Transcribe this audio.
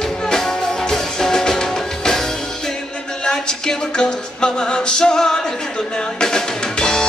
Let me light your chemicals. Mama, I'm so hard to handle now.